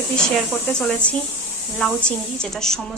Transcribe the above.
Share করতে চলেছি লাউ চিংড়ি, যেটা সমস্ত।